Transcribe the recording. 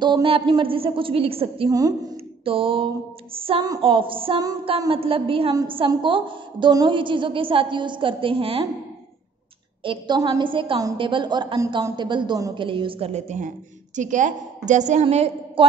तो मैं अपनी मर्ज़ी से कुछ भी लिख सकती हूँ। तो सम ऑफ, सम का मतलब भी हम सम को दोनों ही चीज़ों के साथ यूज़ करते हैं। एक तो हम इसे काउंटेबल और अनकाउंटेबल दोनों के लिए यूज़ कर लेते हैं, ठीक है। जैसे हमें।